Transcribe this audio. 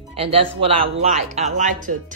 And that's what I like. I like to